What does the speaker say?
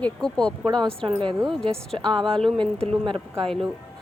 ఎక్కువ పోపు కూడా అవసరం లేదు, జస్ట్ ఆవాలు, మెంతులు, మిరపకాయలు.